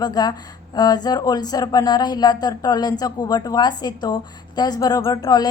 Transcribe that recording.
बघा, जर ओलसरपणा राहिला तर ट्रॉल्यांचा कुबट वास येतो. त्याचबरोबर ट्रॉल्या.